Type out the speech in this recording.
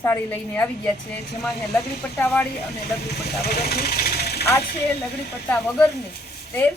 સાડી લઈને આવી ગયા છે, જેમાં છે લગડી પટ્ટાવાળી અને લગડી પટ્ટા વગરની. આ છે લગડી પટ્ટા વગરની. 13.